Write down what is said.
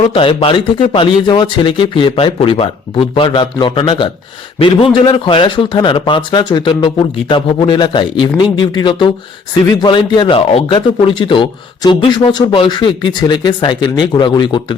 তৎপরতায় বাড়ি থেকে পালিয়ে যাওয়া ছেলেকে ফিরে পায় পরিবার। বুধবার রাত 9টা নাগাদ বীরভূম জেলার খয়রাশোল থানার পাঁচরা চৈতন্যপুর গীতা ভবন এলাকায় ইভিনিং ডিউটিরত সিভিক ভলেন্টিয়াররা অজ্ঞাত পরিচিত 24 বছর বয়সী একটি ছেলেকে সাইকেল নিয়ে ঘোরাঘুরি করতে